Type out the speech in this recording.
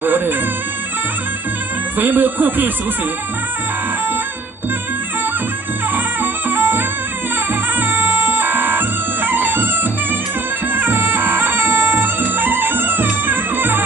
โอ้นี่ ฝีมือคู่ขี้สูสี